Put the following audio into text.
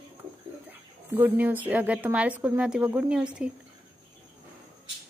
Good news अगर तुम्हारे school में होती वो गुड न्यूज़ थी।